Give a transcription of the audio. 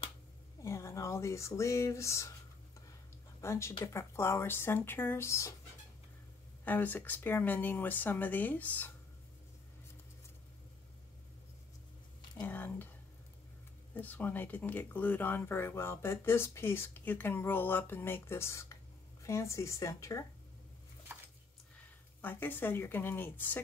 And all these leaves, a bunch of different flower centers. I was experimenting with some of these. And this one I didn't get glued on very well, but this piece you can roll up and make this fancy center. Like I said, you're going to need 6.